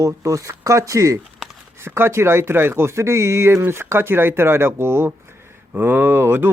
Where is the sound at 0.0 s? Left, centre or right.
Right.